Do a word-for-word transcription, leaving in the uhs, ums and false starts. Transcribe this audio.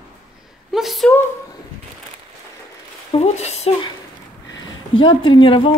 Ну все. Вот все. Я тренировала.